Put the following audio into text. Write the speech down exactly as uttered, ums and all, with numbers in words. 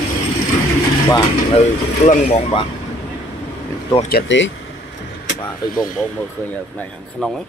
បាទនៅក្លឹងហ្មងបាទ ទាស់ចិត្តទេបាទដូចបងបងមើលឃើញផ្នែកខាងក្នុង។